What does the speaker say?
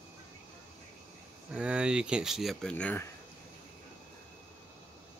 You can't see up in there.